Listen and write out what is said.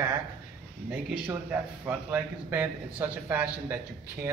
Back, making sure that that front leg is bent in such a fashion that you can't.